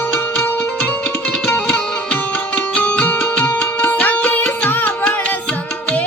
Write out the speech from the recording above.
સખી સાંભળ.